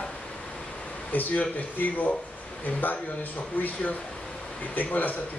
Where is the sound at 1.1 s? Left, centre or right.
Left.